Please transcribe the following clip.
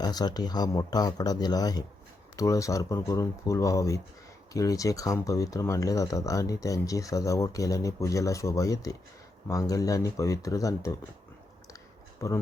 यासाठी हा मोठा आकडा दिला आहे. तुळस अर्पण करून फूल वाहावीत. केळीचे खांब पवित्र मानले जातात आणि त्यांची सजावट केल्याने पूजेला शोभा येते, मांगल्य आणि पवित्र जाणते. परंतु.